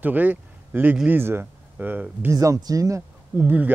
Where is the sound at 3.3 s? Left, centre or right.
Right.